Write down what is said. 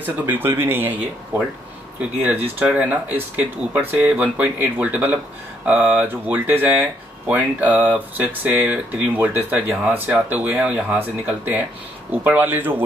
से तो बिल्कुल भी नहीं है ये फॉल्ट, क्योंकि रजिस्टर है ना, इसके ऊपर से 1.8 वोल्टेज, मतलब जो वोल्टेज है 0.6 से 3 वोल्टेज तक यहाँ से आते हुए हैं और यहाँ से निकलते हैं। ऊपर वाले जो।